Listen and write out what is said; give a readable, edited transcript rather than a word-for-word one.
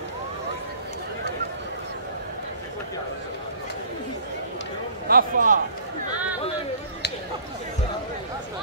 Affa!